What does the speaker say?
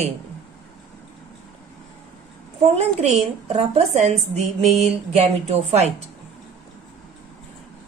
Pollen grain represents the male gametophyte.